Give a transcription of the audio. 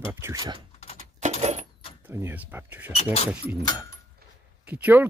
Babciusia. To nie jest babciusia, to jakaś inna. Kiciul.